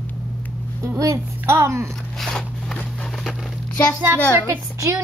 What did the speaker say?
With just Snap Circuits Jr.